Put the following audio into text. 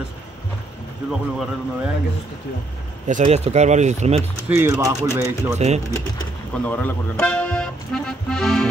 Yo el bajo lo agarré a los 9 años. Ya sabías tocar varios instrumentos. Sí, el bajo, el bass, la batería. Sí. Cuando agarré el acordeón.